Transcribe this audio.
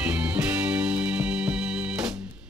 (no speech)